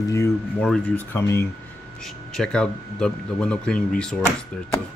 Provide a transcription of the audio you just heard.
Review, more reviews coming. Check out the window cleaning resource. There's a